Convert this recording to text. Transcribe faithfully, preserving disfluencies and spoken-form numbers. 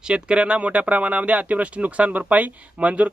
शेतकऱ्यांना मोठ्या प्रमाणामध्ये अतिवृष्टी नुकसान भरपाई मंजूर.